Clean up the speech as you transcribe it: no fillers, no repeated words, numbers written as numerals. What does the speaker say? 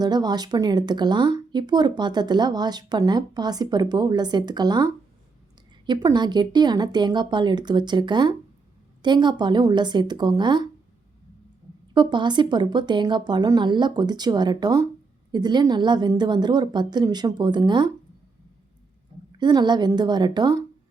அதோட வாஷ் பண்ணி எடுத்துக்கலாம். இப்போ ஒரு பாத்திரத்தில் வாஷ் பண்ண பாசிப்பருப்பை உள்ளே சேர்த்துக்கலாம். இப்போ நான் கெட்டியான தேங்காய் பால் எடுத்து வச்சுருக்கேன். தேங்காய் பாலும் உள்ளே சேர்த்துக்கோங்க. இப்போ பாசிப்பருப்பும் தேங்காய் பாலும் நல்லா கொதித்து வரட்டும். இதுலேயே நல்லா வெந்து வந்துடும். ஒரு 10 நிமிஷம் போதுங்க. இது நல்லா வெந்து வரட்டும்.